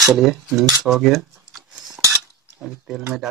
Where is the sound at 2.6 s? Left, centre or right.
Centre.